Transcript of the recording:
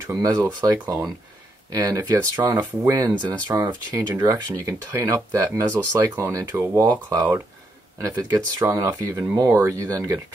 To a mesocyclone. And if you have strong enough winds and a strong enough change in direction, you can tighten up that mesocyclone into a wall cloud. And if it gets strong enough even more, you then get a